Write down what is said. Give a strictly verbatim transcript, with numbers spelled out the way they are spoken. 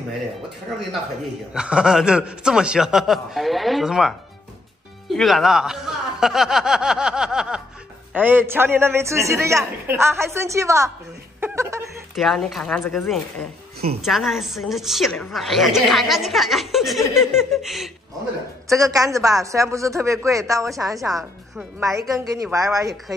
买的，我天天给你拿快递去。这这么香，这什么？鱼竿子。哎，瞧你那没出息的样啊，还生气吧？对啊，你看看这个人，哎，将来生着气了。哎呀，你看看，你看看。这个杆子吧，虽然不是特别贵，但我想一想，买一根给你玩一玩也可以。